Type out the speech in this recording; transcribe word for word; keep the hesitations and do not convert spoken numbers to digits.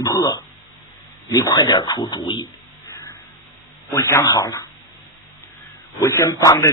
破，你快点出主意。我想好了，我先帮着。